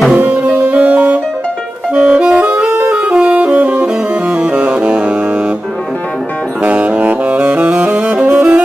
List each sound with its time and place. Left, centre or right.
0.1 s music: right
6.6 s saxophone: right